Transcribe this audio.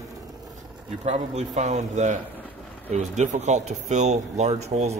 You probably found that it was difficult to fill large holes.